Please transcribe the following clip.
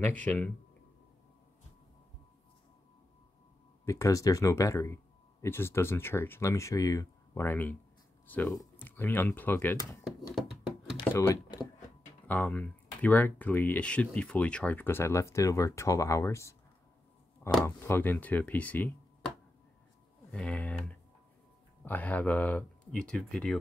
Connection because there's no battery. It just doesn't charge. Let me show you what I mean. So let me unplug it. So it theoretically it should be fully charged because I left it over 12 hours plugged into a PC, and I have a YouTube video.